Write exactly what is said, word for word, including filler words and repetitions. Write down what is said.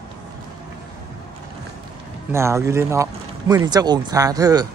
หนาวอยู่เลยเนาะมื้อนี้จักองศาเธอ